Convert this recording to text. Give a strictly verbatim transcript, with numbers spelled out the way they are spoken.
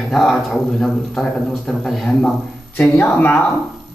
تعوض هنا بالطريقة ديال الطبقة الهامة الثانية مع.